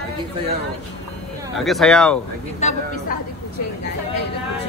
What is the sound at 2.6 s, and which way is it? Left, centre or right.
Speech, centre.